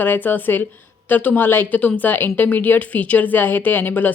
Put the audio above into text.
करायचं असेल तर तुम्हाला एक तर तुमचा इंटरमिडिएट फीचर जे आहे ते एनेबल.